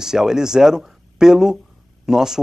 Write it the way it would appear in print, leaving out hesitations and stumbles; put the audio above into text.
Inicial L0 pelo nosso